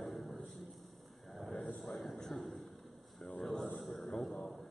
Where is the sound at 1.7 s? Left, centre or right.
Centre.